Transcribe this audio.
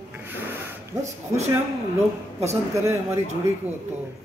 बस खुश हैं हम, लोग पसंद करें हमारी जोड़ी को तो।